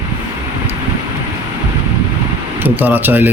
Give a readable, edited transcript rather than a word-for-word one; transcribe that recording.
তো তারা চাইলে।